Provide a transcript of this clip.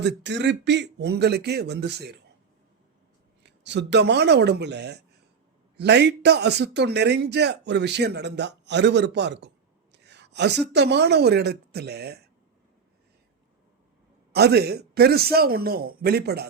அது திருப்பி உங்களுக்கே வந்து சேரும். சுத்தமான உடம்புல லைட்டாக அசுத்தம் நிறைஞ்ச ஒரு விஷயம் நடந்தால் அருவருப்பாக இருக்கும். அசுத்தமான ஒரு இடத்துல அது பெருசாக ஒன்றும் வெளிப்படாது.